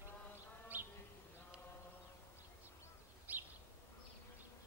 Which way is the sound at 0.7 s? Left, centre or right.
Right.